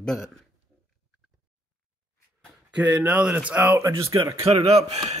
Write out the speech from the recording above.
Bent. Okay, now that it's out, I just got to cut it up.